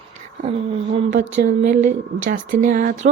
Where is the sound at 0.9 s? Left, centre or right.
Right.